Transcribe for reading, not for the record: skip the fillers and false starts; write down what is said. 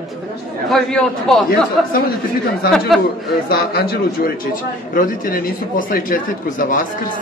To je bilo to. Jeco, samo da te pitam za Anđelu Đuričić. Roditelji nisu poslali čestitku za Vaskrs.